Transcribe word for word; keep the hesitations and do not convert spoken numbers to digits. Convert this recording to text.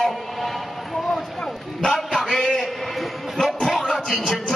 咱大家拢看得真清楚。